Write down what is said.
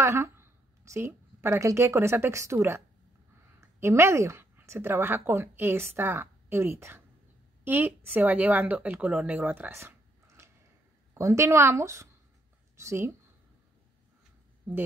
¿Sí? Para que él quede con esa textura en medio. Se trabaja con esta hebrita y se va llevando el color negro atrás. Continuamos, ¿sí? De